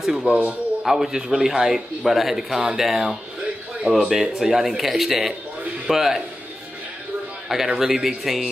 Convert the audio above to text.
Super Bowl. I was just really hyped, but I had to calm down a little bit, so y'all didn't catch that. But I got a really big team.